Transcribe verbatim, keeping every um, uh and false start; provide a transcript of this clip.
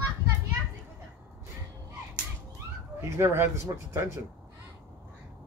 He's never had this much attention.